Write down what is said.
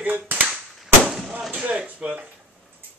Good. Not 6, but.